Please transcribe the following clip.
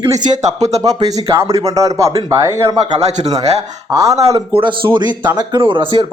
இங்கிலீஷே தப்பு தப்பா பேசி காமெடி பண்றாருப்பா அப்படின்னு பயங்கரமா கலாய்ச்சிட்டு இருந்தாங்க. ஆனாலும் கூட சூரி தனக்குன்னு ஒரு ரசிகர்.